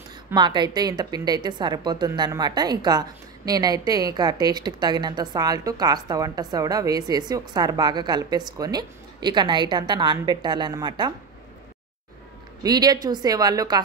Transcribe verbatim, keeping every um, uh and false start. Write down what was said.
మాకైతే ఇంత పిండి అయితే సరిపోతుందనమాట. ఇక నేనైతే ఇక టేస్ట్కి తగినంత సాల్ట్, కాస్త వంట సోడా వేసేసి ఒకసారి బాగా కలిపేసుకొని ఇక నైట్ అంతా నానబెట్టాలన్నమాట. వీడియో చూసేవాళ్ళు కాస్త